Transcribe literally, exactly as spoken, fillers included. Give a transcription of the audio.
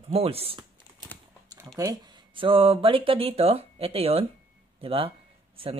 Moles. Okay? So, balik ka dito. Ito yon, 'di ba? Sa